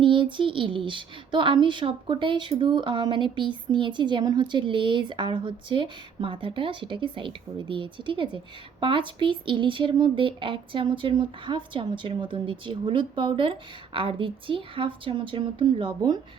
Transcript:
নিয়েছি ইলিশ। তো আমি সবকটাই শুধু মানে পিস নিয়েছি, যেমন হচ্ছে লেজ আর হচ্ছে মাথাটা, সেটাকে সাইড করে দিয়েছি, ঠিক আছে। 5 পিস ইলিশের মধ্যে 1 চামচের মতো, হাফ চামচের মতন দিচ্ছি হলুদ পাউডার, আর দিচ্ছি হাফ চামচের মতন লবণ।